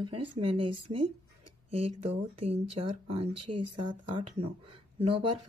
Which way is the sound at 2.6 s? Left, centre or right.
Right.